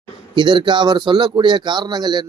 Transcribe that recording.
இதற்கு அவர் சொல்லக்கூடிய காரணங்கள் என்ன?